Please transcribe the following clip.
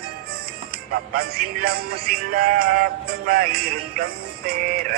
Papansin lang sila kung mayroon kang pera.